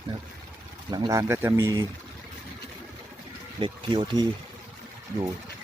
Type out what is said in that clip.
นะครับ หลังลานก็จะมี เหล็ก TOT อยู่